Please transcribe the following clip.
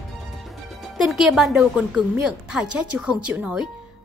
Tên kia ban đầu còn cứng miệng, thà chết chứ không chịu nói.